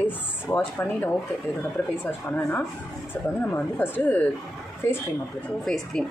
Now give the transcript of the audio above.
Face wash பண்ணிவிட்டோம். Okay, இதுக்கப்புறம் face wash பண்ண வேணாம். ஸோ இப்போ வந்து நம்ம வந்து first face cream apply பண்ணுவோம். Face cream.